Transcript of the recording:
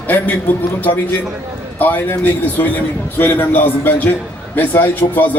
En büyük mutluluğum tabii ki ailemle ilgili söylemem lazım bence. Mesai çok fazla.